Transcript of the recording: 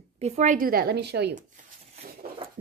Before I do that, let me show you.